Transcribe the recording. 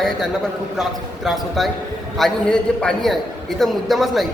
आहे, त्यांना पण खूप त्रास त्रास होत आहे. आणि हे जे पाणी आहे इथं मुद्दामच नाही.